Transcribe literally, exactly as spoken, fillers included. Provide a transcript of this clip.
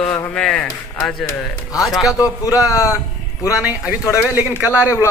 हमें आज आज का तो पूरा पूरा नहीं, अभी थोड़ा हुआ, लेकिन कल आ रहे।